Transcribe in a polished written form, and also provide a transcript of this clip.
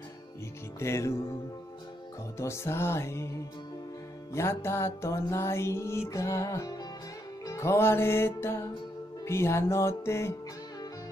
生きてることさえやたとないだ。壊れたピアノで。